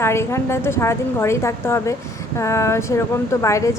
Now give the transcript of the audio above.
আর এখানটায় তো সারাদিন ঘরেই থাকতে হবে, সেরকম তো বাইরে।